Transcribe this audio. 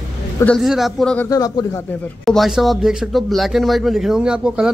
तो जल्दी से रैप पूरा करते हैं और आपको दिखाते हैं फिर। तो भाई साहब आप देख सकते हो black and white में दिख रहे होंगे आपको कलर।